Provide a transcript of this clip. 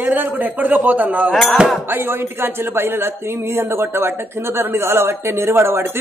అనుకుంటే ఎక్కడికో పోతున్నావు. అయ్యో ఇంటికాంచెలు బయలు మీద ఎండ కొట్టబట్టే కింద ధరని కాలబట్టే నిరవడబడితే.